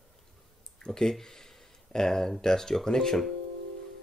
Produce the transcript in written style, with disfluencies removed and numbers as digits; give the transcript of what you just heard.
Okay, and test your connection.